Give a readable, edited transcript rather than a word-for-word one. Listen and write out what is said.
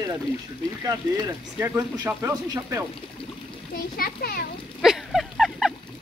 Bicho, brincadeira. Você quer correr com chapéu ou sem chapéu? Sem chapéu.